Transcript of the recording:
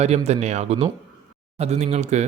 തന്നെയാകുന്നു. അത് നിങ്ങൾക്ക്.